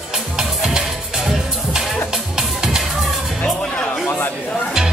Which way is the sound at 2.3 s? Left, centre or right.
Centre.